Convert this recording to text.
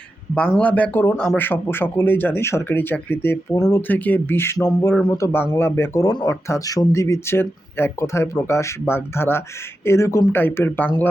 বাংলা ব্যাকরণ আমরা সকলেই জানি সরকারি চাকরিতে 15 থেকে 20 নম্বরের মতো বাংলা ব্যাকরণ, অর্থাৎ সন্ধি বিচ্ছেদ, এক কথায় প্রকাশ, বাগধারা, এরকম টাইপের বাংলা।